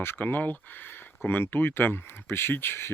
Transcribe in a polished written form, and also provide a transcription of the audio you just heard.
Наш канал, коментуйте, пишіть.